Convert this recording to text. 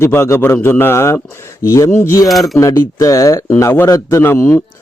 பார்க்க போகிறோம் சொன்னால், எம்ஜிஆர் நடித்த நவரத்னம்.